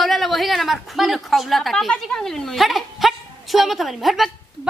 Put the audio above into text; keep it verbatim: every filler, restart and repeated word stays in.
खौला ला वही गाना मार खून खौला ताटे। पापा जी कहां गेल मम्मी? हट हट, छुआ मत हमारी, हट।